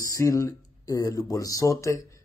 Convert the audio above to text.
Lubulsote.